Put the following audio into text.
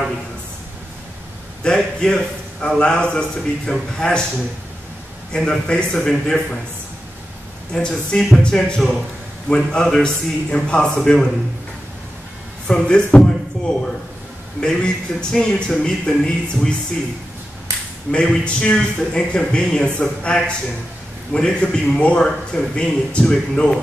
Us. That gift allows us to be compassionate in the face of indifference and to see potential when others see impossibility. From this point forward, may we continue to meet the needs we see. May we choose the inconvenience of action when it could be more convenient to ignore.